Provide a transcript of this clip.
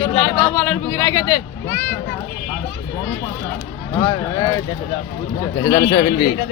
দেশে জানিস ফিনবি।